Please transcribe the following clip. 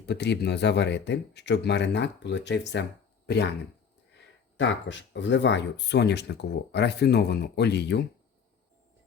Потрібно заварити, щоб маринад получився пряним. Також вливаю соняшникову рафіновану олію.